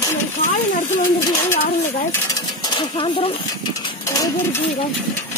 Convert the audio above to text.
காலை நேரத்தில் வந்துருக்கீங்க, யாரும் இல்லை காய்ஸ். சாயந்தரம் நிறைய பேர் இருக்கீங்க காய்ஸ்.